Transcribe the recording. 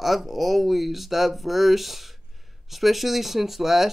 I've always, that verse, especially since last